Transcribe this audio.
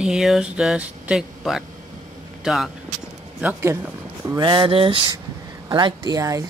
Here's the Stikbot dog. Look at him, reddish. I like the eyes.